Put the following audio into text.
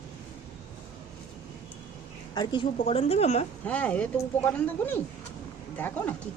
আর কিছু উপকরণ দেবে মা? হ্যাঁ, এ তো উপকরণ দেবো নি, দেখো না কি।